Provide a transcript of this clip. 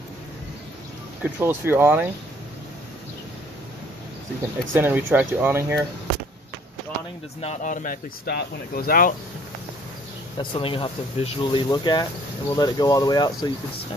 Controls for your awning. So you can extend and retract your awning here. The awning does not automatically stop when it goes out. That's something you have to visually look at, and we'll let it go all the way out so you can see.